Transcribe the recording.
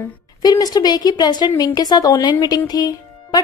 फिर मिस्टर बे की president Ming के साथ ऑनलाइन मीटिंग थी।